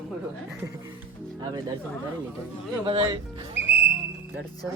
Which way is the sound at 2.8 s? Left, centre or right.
Centre.